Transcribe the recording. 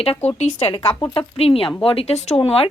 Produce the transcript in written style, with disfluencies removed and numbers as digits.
এটা কোটি স্টাইলে, কাপড়টা প্রিমিয়াম, বডিতে স্টোন ওয়ার্ক।